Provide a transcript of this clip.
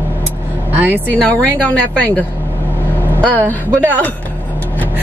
I ain't see no ring on that finger. But no.